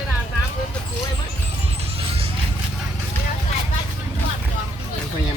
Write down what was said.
พ่อใหญ่